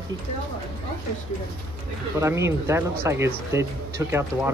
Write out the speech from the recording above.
But I mean, that looks like they took out the water.